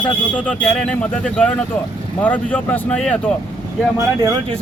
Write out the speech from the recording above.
જોતો હતો ત્યારે એને મદદે ગયો નહોતો. મારો બીજો પ્રશ્ન એ હતો કે અમારા ડેરોલ સ્ટેશન.